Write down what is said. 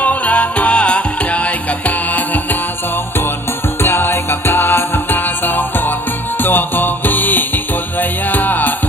ราณว่ายายกับตาทำนาสองคนยายกับตาทำนาสองคน ตัวของพี่นี่คนไร้ญาติ